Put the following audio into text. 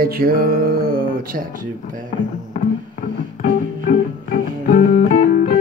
Your taxi back.